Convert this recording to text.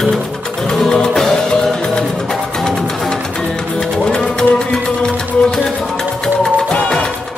Bóyá torí náà ló ṣe sàkọ́.